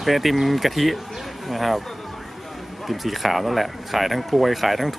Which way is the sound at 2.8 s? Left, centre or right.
Centre.